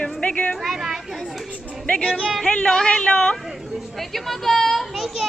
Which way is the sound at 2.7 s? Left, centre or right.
Centre.